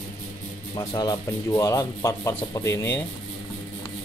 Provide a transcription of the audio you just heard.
Masalah penjualan part-part seperti ini.